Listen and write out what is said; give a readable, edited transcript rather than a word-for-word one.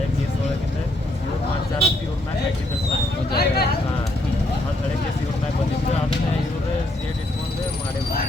Case ಒಳಗಿಂದ ಇವ್ರು ಮಾಡ್ಸಾರ ಅಂತ ಇವ್ರ ಮ್ಯಾಗ ಹಾಕಿದ್ರು ಸರ್. ಹಾಂ, ಅದು ಹಳೆ ಕೇಸ್ ಇವ್ರ ಮ್ಯಾಗ ಬಂದಿತ್ತು. ಅದನ್ನ ಇವ್ರು ಸೇಟ್ ಇಟ್ಕೊಂಡು ಮಾಡಿ.